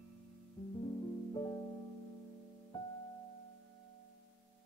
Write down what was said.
(no speech)